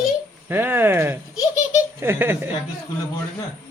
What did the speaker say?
হ্যাঁ। এক স্কুলে পড়ে না।